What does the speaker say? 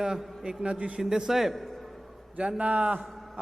एकनाथजी शिंदे साहेब, ज्यांना.